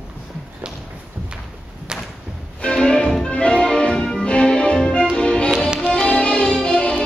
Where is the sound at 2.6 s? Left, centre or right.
Centre.